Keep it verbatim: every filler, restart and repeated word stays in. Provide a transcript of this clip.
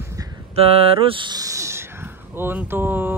Terus untuk